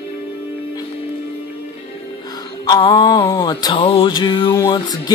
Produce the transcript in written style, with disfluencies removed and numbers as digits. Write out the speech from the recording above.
Oh, I told you once again.